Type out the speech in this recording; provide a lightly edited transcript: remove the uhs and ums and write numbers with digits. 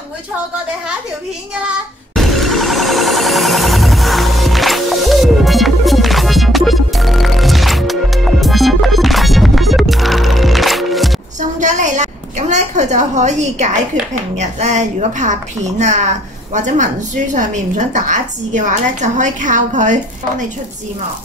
唔會錯過我哋下一條片㗎啦。送咗嚟啦，咁咧佢就可以解決平日咧，如果拍片啊或者文書上面唔想打字嘅話咧，就可以靠佢幫你出字幕。